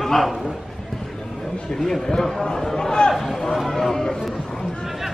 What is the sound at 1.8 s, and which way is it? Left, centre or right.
A man's voice, centre.